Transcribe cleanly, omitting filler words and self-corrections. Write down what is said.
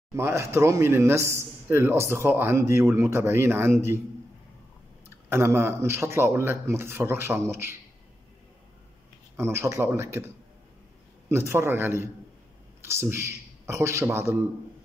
مع احترامي للناس الأصدقاء عندي والمتابعين عندي، أنا مش هطلع أقول لك ما تتفرجش على الماتش، أنا مش هطلع أقول لك كده، نتفرج عليه، بس مش أخش بعد.